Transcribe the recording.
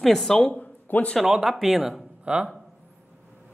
Suspensão condicional da pena, tá?